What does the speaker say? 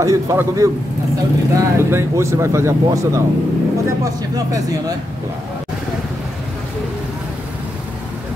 Rito, fala comigo. A saúde. Tudo bem? Hoje você vai fazer a aposta ou não? Vou fazer a apostinha, fazer uma fezinha, não é? Claro.